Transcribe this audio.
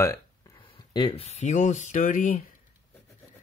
But it feels sturdy.